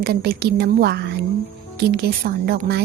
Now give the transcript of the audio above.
กันไปกินน้ำหวาน กินเกสรดอกไม้